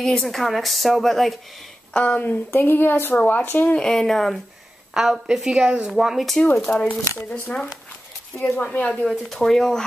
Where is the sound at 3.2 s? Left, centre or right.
Left.